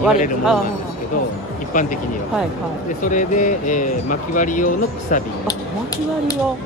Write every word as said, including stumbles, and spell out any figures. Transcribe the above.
言われるものなんですけど、一般的には。はいはい。でそれで、えー、薪割り用のくさび。あ、薪割り用。